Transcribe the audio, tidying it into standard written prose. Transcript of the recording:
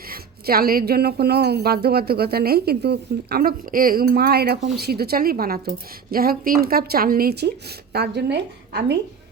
চালের জন্য কোনো বাধ্যবাধকতা নেই, কিন্তু আমরা মা এরকম সিদ্ধ চালই বানাতো। যাই হোক, 3 কাপ চাল নিয়েছি, তার জন্যে আমি।